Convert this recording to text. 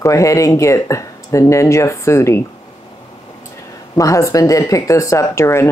Go ahead and get the Ninja Foodi. My husband did pick this up during